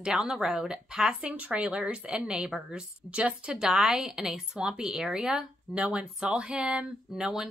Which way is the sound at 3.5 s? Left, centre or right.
Centre.